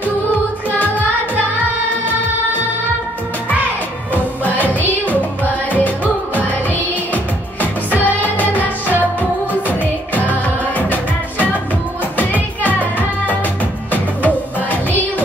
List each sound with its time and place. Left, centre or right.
0.7 s music: left
4.1 s music: left
7.9 s music: left
9.7 s music: left
13.9 s music: left